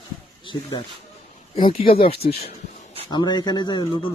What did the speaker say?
শিকদার। এখন কি কাজে আসছিস? আমরা এখানে যে লুডু।